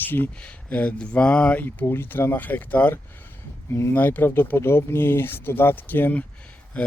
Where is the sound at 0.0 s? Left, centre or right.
Left.